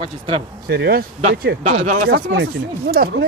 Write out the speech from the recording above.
Faceți treabă. Serios? De ce? Da, Da, dar lăsați-mă să sun. Nu, dar spune.